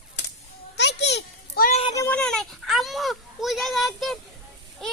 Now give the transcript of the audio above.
তাই কি ওরা হেঁটে মনে নাই আম্মু ওই জায়গায় একদিন।